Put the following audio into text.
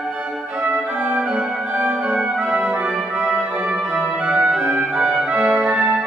(no speech)